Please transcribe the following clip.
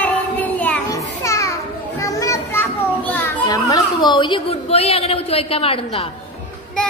നമ്മളിപ്പോ പോയി good boy അങ്ങനെ ചോദിക്കാൻ പാടുണ്ടാ?